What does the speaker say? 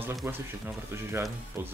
Nuzlocke asi všechno, protože žádný.